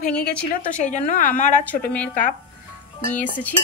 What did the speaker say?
ভেঙে গেছিলো, তো সেই জন্য আমার আর ছোটো মেয়ের কাপ নিয়ে এসেছি।